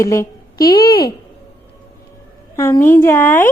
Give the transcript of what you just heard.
কি আমি যাই।